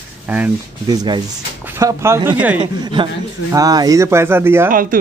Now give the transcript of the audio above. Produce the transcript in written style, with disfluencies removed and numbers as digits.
And this guys. फालतू क्या है? हाँ, ये जो पैसा दिया। फालतू।